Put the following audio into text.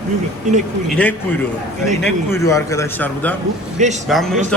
Buyurun. İnek kuyruğu. İnek kuyruğu. İnek kuyruğu arkadaşlar bu da. Bu 5 Ben bunu